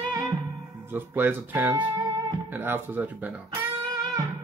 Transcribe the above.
You just play the tens, and after that you bend up.